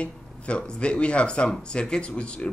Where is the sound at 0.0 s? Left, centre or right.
Left.